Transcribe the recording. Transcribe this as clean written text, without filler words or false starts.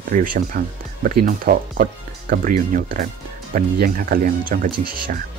Riewshemphang bad ki nongthoh kot ka Bri u Hynñiewtrep ban ïeng ha ka liang jong ka jingshisha.